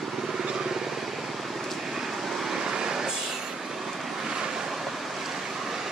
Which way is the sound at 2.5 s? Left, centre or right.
Centre.